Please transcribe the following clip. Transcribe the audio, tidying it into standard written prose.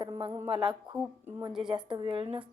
तर मग मला खूप म्हणजे जास्त वेळ नसतो.